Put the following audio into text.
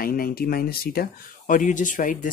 90 minus theta, or you just write this.